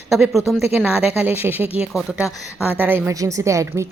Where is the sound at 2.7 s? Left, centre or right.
Right.